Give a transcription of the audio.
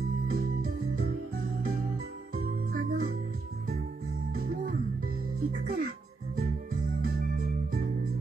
もう行くから。